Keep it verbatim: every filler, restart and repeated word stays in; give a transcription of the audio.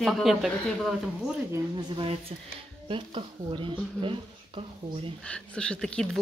Я была, так. Это я была в этом городе, называется Певкахоре. Угу. Певкахоре. Слушай, такие.